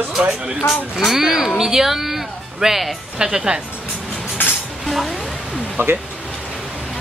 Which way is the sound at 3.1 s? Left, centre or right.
Centre.